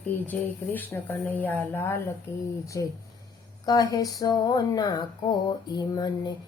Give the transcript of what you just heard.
કી જય, કૃષ્ણ કનૈયા લાલ કી જય. કહે સોના કોઈ મને.